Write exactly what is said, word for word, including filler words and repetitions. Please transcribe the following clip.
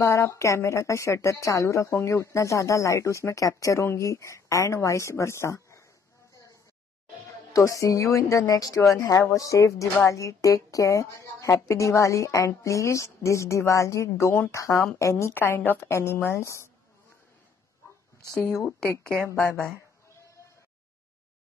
बार आप कैमरा का शटर चालू रखोगे, उतना ज़्यादा लाइट उसमें कैप्चर होंगी and vice versa. तो see you in the next one. Have a safe Diwali, take care, happy Diwali and please this Diwali don't harm any kind of animals. See you, take care, bye bye.